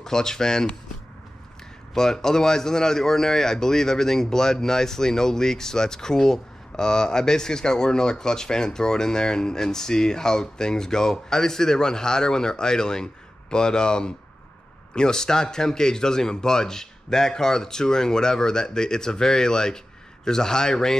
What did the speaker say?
Clutch fan. But otherwise, nothing out of the ordinary. I believe everything bled nicely, no leaks, so that's cool. I basically just got to order another clutch fan and throw it in there and see how things go. Obviously, they run hotter when they're idling, but you know, stock temp gauge doesn't even budge. That car, the Touring, whatever, it's a very, like, there's a high range.